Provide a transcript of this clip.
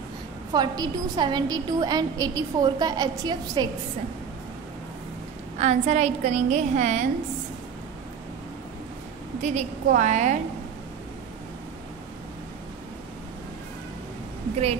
42, 72 and 84 का HCF 6। Answer right करेंगे, hence the required greatest।